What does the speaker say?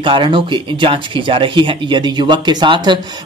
कारणों की जांच की जा रही है। यदि युवक के साथ